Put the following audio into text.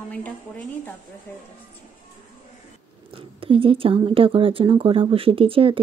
চাউমিনটা করে নিই, তারপরে ফেরত আসছি। তো এই যে চাউমিনটা করার জন্য কড়া বসিয়ে দিয়েছি, আর।